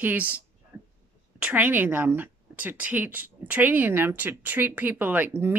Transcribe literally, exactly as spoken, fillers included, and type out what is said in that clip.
He's training them to teach, training them to treat people like me.